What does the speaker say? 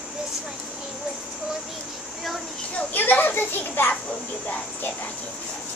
This my name with Tony Brony Show. You're gonna have to take a bath when you guys get back in.